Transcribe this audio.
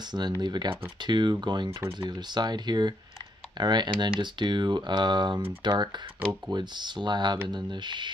And then leave a gap of 2 going towards the other side here. Alright, and then just do dark oak wood slab, and then this.